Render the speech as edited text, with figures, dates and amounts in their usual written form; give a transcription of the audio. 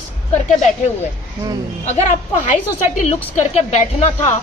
करके बैठे हुए। अगर आपको high society looks करके बैठना था।